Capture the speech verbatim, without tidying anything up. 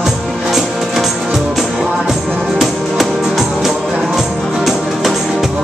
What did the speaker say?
So I fall down.